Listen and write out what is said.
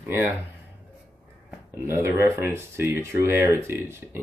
Yeah. Another reference to your true heritage.